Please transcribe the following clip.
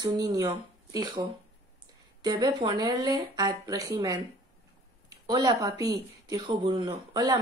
Su niño, dijo. Debe ponerle a régimen. Hola, papi, dijo Bruno. Hola.